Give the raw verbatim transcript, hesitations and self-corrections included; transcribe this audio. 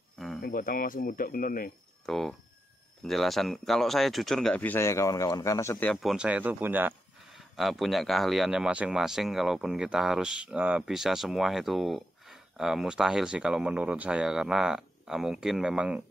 Hmm. Ini batang masih muda bener nih. Tuh penjelasan. Kalau saya jujur nggak bisa ya kawan-kawan, karena setiap bonsai itu punya uh, punya keahliannya masing-masing. Kalaupun kita harus uh, bisa semua itu uh, mustahil sih kalau menurut saya, karena uh, mungkin memang.